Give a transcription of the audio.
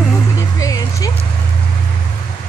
Pouco de frente.